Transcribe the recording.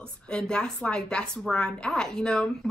And that's where I'm at, you know?